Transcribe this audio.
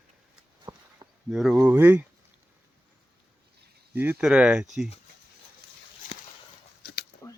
Другий. І третій.